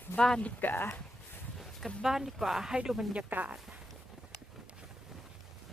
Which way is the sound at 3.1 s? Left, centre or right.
Right.